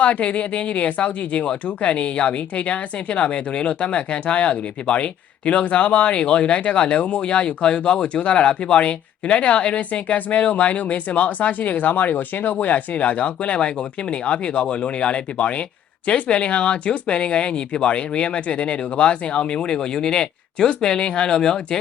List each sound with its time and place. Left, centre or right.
0.0 s speech: left